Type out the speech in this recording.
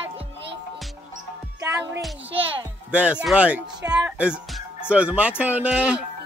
Share. That's right. So is it my turn now?